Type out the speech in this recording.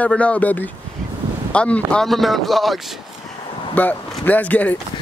Never know, baby. I'm Ramon Vlogs, but let's get it.